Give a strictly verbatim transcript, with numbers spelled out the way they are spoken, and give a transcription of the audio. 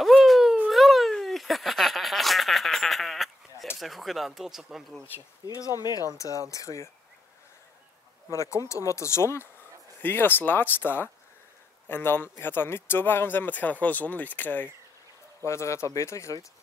Woe, Rolly! Hij heeft dat goed gedaan, trots op mijn broertje. Hier is al meer aan het, aan het groeien. Maar dat komt omdat de zon hier als laatst staat. En dan gaat dat niet te warm zijn, maar het gaat nog wel zonlicht krijgen. Waardoor het wat beter groeit.